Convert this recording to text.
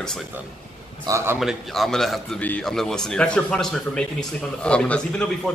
Sleep then. I'm gonna listen to your. That's your punishment for making me sleep on the floor, because even though before.